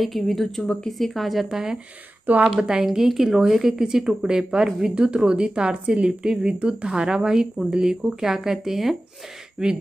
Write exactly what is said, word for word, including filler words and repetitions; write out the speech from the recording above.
कि विद्युत चुंबक किसे कहा जाता है, तो आप बताएंगे कि लोहे के किसी टुकड़े पर विद्युत रोधी तार से लिपटी विद्युत धारावाही कुंडली को क्या कहते हैं?